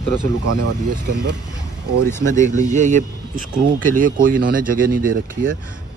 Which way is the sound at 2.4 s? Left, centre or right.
Right.